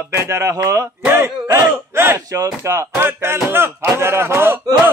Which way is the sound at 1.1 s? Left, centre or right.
Right.